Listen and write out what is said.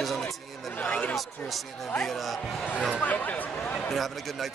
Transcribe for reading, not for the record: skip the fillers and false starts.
Was on the team, and it was cool seeing him be at having a good night.